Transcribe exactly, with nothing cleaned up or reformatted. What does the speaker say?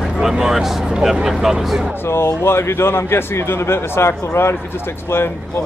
I'm Morris from Devon Gymkhanas. So what have you done? I'm guessing you've done a bit of a cycle ride. If you just explain what